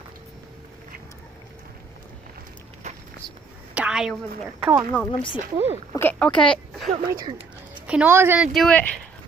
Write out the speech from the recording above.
Guy over there. Come on, no, let me see. Ooh. Okay. It's not my turn. Okay, Noah's gonna do it.